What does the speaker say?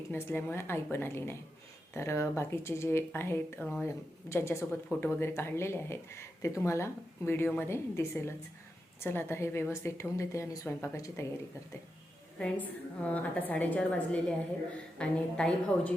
नसल्यामुळे आई पण आली नाही. तर बाकीचे जे आहेत, ज्यांच्यासोबत फोटो वगैरे काढलेले आहेत, ते तुम्हाला व्हिडिओमध्ये दिसेलच. चला, आता हे व्यवस्थित ठेवून देते आणि स्वयंपाकाची तयारी करते. फ्रेंड्स, आता 4:30 वाजलेले आहेत आणि ताई भाऊजी.